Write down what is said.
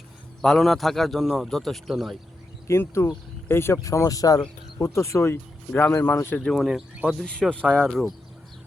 ভালো না থাকার জন্য যথেষ্ট নয়। কিন্তু এইসব সমস্যার উৎসই গ্রামের মানুষের জীবনে অদৃশ্য ছায়ার রূপ।